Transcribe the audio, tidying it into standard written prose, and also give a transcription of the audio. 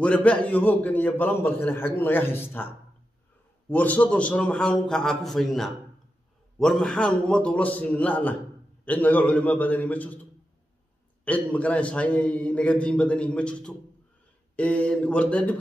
Warba iyo hooggan iyo balambalkani xaguu naga haystaa? War 30 sano maxaan u kacaa ku faynaa? War maxaan ummadda ula simna'na? Cid naga culimo badani ma jirto, cid magaranaysaa inay naga diin badani ma jirto. War dee dhibka.